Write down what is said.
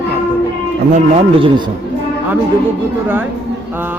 মাধ্যমে। আপনার নাম, ডেজিগনেশন? আমি দেবব্রত রায়।